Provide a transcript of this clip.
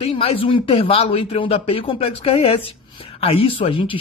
Tem mais um intervalo entre a onda P e o complexo QRS. A isso a gente